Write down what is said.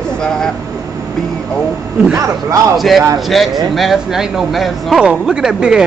S-I-B-O. Not a blog. Jackson Massey. Ain't no Massey. Hold on, look at that big ass.